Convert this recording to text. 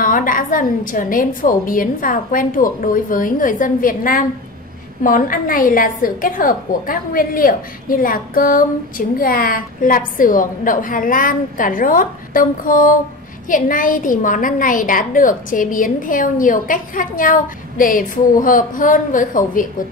Nó đã dần trở nên phổ biến và quen thuộc đối với người dân Việt Nam. Món ăn này là sự kết hợp của các nguyên liệu như là cơm, trứng gà, lạp xưởng, đậu Hà Lan, cà rốt, tôm khô. Hiện nay thì món ăn này đã được chế biến theo nhiều cách khác nhau để phù hợp hơn với khẩu vị của.